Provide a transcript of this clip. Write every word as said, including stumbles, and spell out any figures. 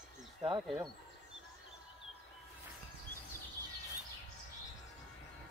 Die is sterk, hè, jong.